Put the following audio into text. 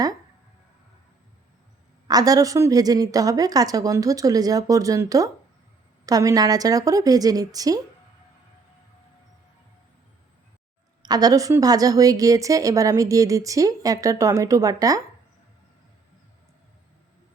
আদা রসুন ভেজে নিতে হবে কাঁচা গন্ধ চলে যাওয়া পর্যন্ত। তো আমি নাড়াচাড়া করে ভেজে নিচ্ছি। আদা রসুন ভাজা হয়ে গিয়েছে। এবার আমি দিয়ে দিচ্ছি একটা টমেটো বাটা।